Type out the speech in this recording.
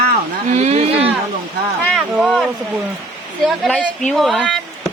าวนะอันนี้คือสบู่น้ำรวงข้าว ห้า โอ้ ก้อน สบู่ เสือก็เลย Rice milk เหรอ ขออัน